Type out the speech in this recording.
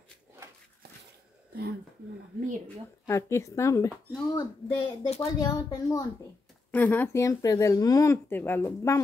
No las miro yo. Aquí están, ¿ve? No, ¿de cuál llevamos el monte? Ajá, siempre del monte, va, los vamos.